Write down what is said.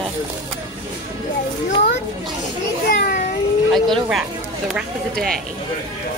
I got a wrap, the wrap of the day.